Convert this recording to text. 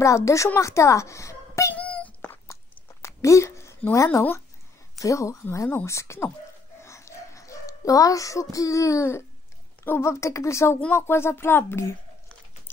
Deixa eu martelar. Pim! Ih, não é não. Ferrou, não é não, acho que não. Eu acho que eu vou ter que precisar de alguma coisa pra abrir.